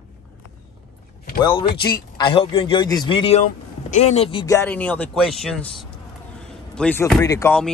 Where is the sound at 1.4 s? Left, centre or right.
Centre.